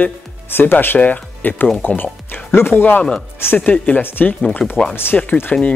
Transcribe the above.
C'est pas cher et peu encombrant. Le programme CT élastique, donc le programme Circuit Training.